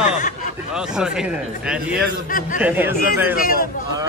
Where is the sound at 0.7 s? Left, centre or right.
Centre.